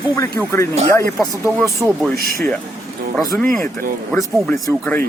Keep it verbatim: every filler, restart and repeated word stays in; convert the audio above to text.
Республіки Україні я є посадовою особою ще. Розумієте? В Республіці Україна.